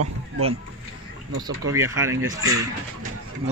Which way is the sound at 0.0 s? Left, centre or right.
Right.